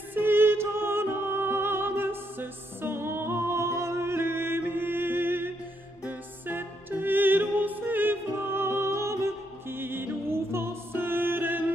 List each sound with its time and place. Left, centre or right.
0.1 s music: right